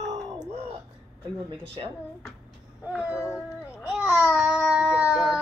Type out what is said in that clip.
Oh, look. Are you going to make a shell? Uh-oh.